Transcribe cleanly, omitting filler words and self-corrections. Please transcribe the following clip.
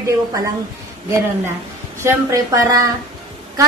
Mo pa lang, gano'n na. Siyempre, para